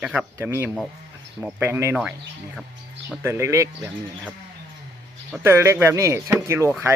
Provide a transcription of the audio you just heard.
นะครับ จะมีหม้อแปลงน้อยๆนี่ครับมอเตอร์เล็กๆแบบนี้นะครับ มอเตอร์เล็กแบบนี้ช่างกิโลขาย